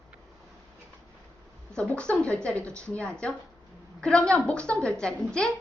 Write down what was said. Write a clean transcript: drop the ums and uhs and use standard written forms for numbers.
그래서 목성 별자리도 중요하죠. 그러면 목성 별자리 이제.